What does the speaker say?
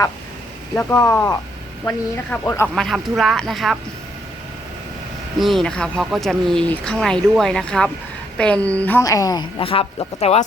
แล้วก็วันนี้นะครับโอ๊ตออกมาทำธุระนะครับ นี่นะครับเขาก็จะมีข้างในด้วยนะครับ เป็นห้องแอร์นะครับแล้วก็แต่ว่า